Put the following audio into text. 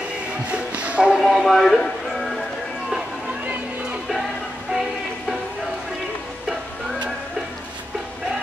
Allemaal meiden.